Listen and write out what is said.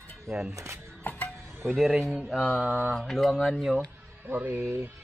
Yan. Pwede rin luwangan nyo or.